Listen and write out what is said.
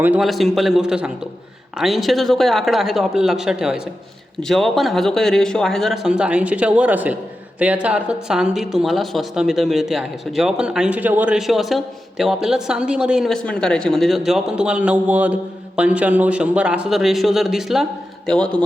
मी तुम्हाला सिम्पल एक गोष्ट सांगतो. 80चा जो काही आकडा आहे तो आपल्याला लक्षात ठेवायचा आहे. जेव्हा पण हा जो काही रेशो आहे जर समजा 80च्या वर असेल तर याचा अर्थ चांदी तुम्हाला स्वस्तामध्ये मिळते आहे. सो जेव्हा पण 80च्या वर रेशो असेल तेव्हा आपल्याला चांदीमध्ये इन्व्हेस्टमेंट करायची. म्हणजे जेव्हा पण तुम्हाला 90, 95, 100 असं जर रेशो जर दिसला तेव्हा तुम्हाला.